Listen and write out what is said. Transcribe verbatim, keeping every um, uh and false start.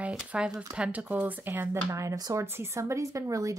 Right, Five of Pentacles and the Nine of Swords. See, somebody's been really